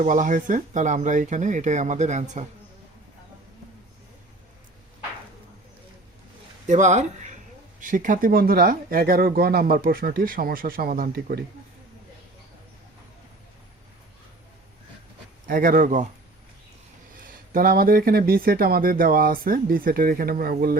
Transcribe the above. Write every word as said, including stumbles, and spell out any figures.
বলা হয়েছে। তাহলে আমরা এখানে এটাই আমাদের অ্যান্সার। এবার শিক্ষার্থী বন্ধুরা, এগারো গ নাম্বার প্রশ্নটির সমস্যার সমাধানটি করি। এগারো গ, তাহলে আমাদের এখানে বি সেট আমাদের দেওয়া আছে। বি সেটের এখানে উল্লেখ।